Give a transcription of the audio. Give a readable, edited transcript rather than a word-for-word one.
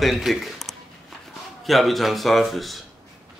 Authentic cabbage and saltfish.